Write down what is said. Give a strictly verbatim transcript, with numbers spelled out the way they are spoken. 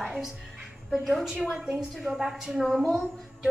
But don't you want things to go back to normal?